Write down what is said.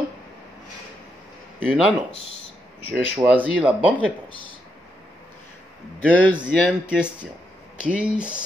Une annonce. Je choisis la bonne réponse. Deuxième question. Qui